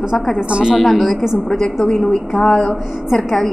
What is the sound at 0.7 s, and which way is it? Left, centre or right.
Speech, centre.